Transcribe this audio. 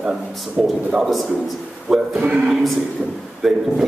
And supporting with other schools, where through music they